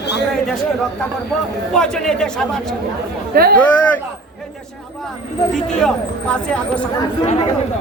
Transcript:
আমরা এই দেশকে রক্ষা করবো, প্রয়োজনে এই দেশ আবার স্বাধীন করবো। এই দেশে আবার দ্বিতীয় 5ই আগস্ট।